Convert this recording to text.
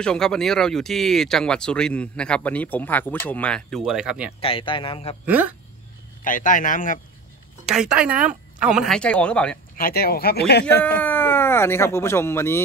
ผู้ชมครับวันนี้เราอยู่ที่จังหวัดสุรินทร์นะครับวันนี้ผมพาคุณผู้ชมมาดูอะไรครับเนี่ย ไก่ใต้น้ำครับ เฮ้ ไก่ใต้น้ำครับ ไก่ใต้น้ำเอ้ามันหายใจออกหรือเปล่าเนี่ย หายใจออกครับ โอ้ยย่านี่ครับคุณผู้ชมวันนี้